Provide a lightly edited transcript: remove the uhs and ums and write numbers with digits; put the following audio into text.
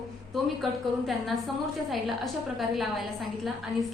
तो मी कट करून त्यांना समोरच्या साईडला अशा प्रकारे लावायला सांगितला आणि.